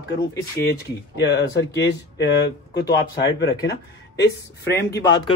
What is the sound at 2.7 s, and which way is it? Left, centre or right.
Speech, left.